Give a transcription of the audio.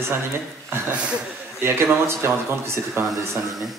Dessin animé? Et à quel moment tu t'es rendu compte que c'était pas un dessin animé?